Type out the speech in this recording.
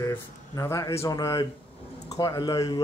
Now that is on a quite a low